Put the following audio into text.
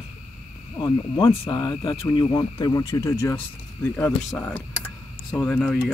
On one side, that's when they want you to adjust the other side, so they know you